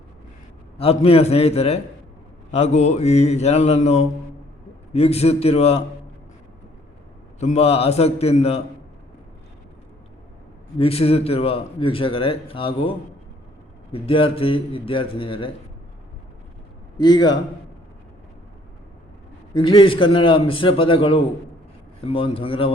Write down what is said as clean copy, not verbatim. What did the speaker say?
ಆತ್ಮೀಯ ಸ್ನೇಹಿತರೆ ಹಾಗೂ ಈ ಚಾನಲನ್ನು ವೀಕ್ಷಿಸುತ್ತಿರುವ, ತುಂಬ ಆಸಕ್ತಿಯಿಂದ ವೀಕ್ಷಿಸುತ್ತಿರುವ ವೀಕ್ಷಕರೇ ಹಾಗೂ ವಿದ್ಯಾರ್ಥಿ ವಿದ್ಯಾರ್ಥಿನಿಯರೇ, ಈಗ ಇಂಗ್ಲೀಷ್ ಕನ್ನಡ ಮಿಶ್ರ ಪದಗಳು ಎಂಬ ಒಂದು ಸಂಗ್ರಹ.